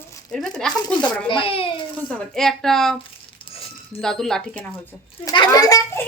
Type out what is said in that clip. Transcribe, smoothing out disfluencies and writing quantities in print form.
এর ভেতরে এখন খুলতে পারে মামা, খুলতে হবে। এ একটা দাদুর লাঠি কেনা হয়েছে।